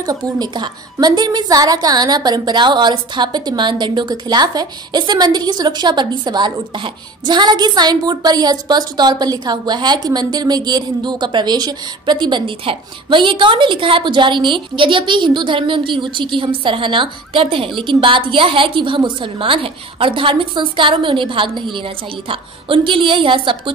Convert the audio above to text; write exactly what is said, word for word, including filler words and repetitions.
कपूर ने कहा, मंदिर में ज़ारा का आना परंपराओं और स्थापित मानदंडों के खिलाफ है। इससे मंदिर की सुरक्षा पर भी सवाल उठता है। जहां लगे साइन बोर्ड पर यह स्पष्ट तौर पर लिखा हुआ है कि मंदिर में गैर हिंदुओं का प्रवेश प्रतिबंधित है। वहीं एक और ने लिखा है, पुजारी ने यद्यपि हिंदू धर्म में उनकी रुचि की हम सराहना करते हैं, लेकिन बात यह है कि वह मुसलमान है और धार्मिक संस्कारों में उन्हें भाग नहीं लेना चाहिए था। उनके लिए यह सब कुछ।